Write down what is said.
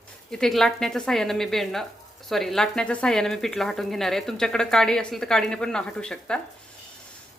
इथे एक लाटण्याच्या साह्यानं मी लाटण्याच्या साह्यानं मी पिठलं हटवून घेणार आहे. तुमच्याकडे काडी असेल तर काडीने पण हटवू शकता.